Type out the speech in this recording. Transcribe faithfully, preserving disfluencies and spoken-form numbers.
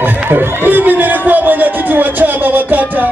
Mimi nilikuwa mwenyekiti wa chama wa kata.